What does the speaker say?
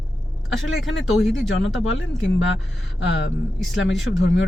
আসলে এখানে তৌহিদি জনতা বলেন কিংবা ইসলামের যেসব ধর্মীয়